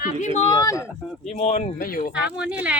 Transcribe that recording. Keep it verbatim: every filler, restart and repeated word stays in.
พี่มน พี่มน ไม่อยู่ สามมนนี่แหละ